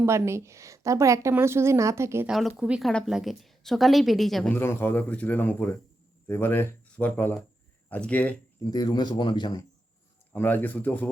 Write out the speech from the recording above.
নেই। তারপর একটা মানুষ যদি না থাকে তাহলে খুবই খারাপ লাগে। সকালেই বেরিয়ে যাবে। বন্ধুরা, আমরা খাওয়া দাওয়া করে চলে এলাম উপরে। তো এবারে শোবার পালা। আজকে কিন্তু এই রুমে শোবো না, বিছানায়। আমরা আজকে শুতেও শোবো।